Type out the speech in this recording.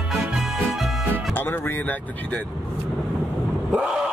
I'm gonna reenact what she did.